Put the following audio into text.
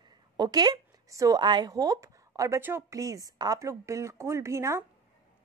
Okay, so I hope. और बच्चों please आप लोग बिल्कुल भी ना।